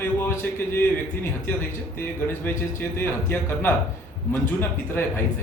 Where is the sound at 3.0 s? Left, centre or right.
Left.